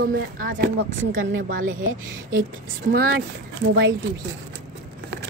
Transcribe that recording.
मैं आज अनबॉक्सिंग करने वाले हैं एक smart mobile TV.